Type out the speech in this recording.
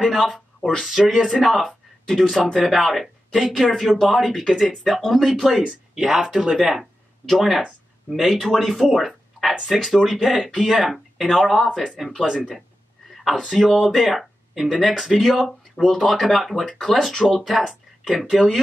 Enough or serious enough to do something about it. Take care of your body because it's the only place you have to live in. Join us May 24th at 6:30 p.m. in our office in Pleasanton. I'll see you all there. In the next video, we'll talk about what cholesterol test can tell you.